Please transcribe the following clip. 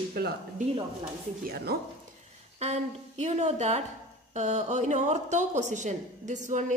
Delocalizing here, no? And you know that in ortho position, this one